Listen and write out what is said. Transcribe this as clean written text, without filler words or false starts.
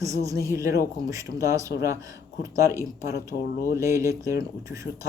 Kızıl Nehirleri okumuştum. Daha sonra Kurtlar İmparatorluğu, Leyleklerin Uçuşu,